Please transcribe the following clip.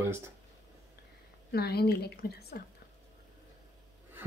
Ist. Nein, die leckt mir das ab.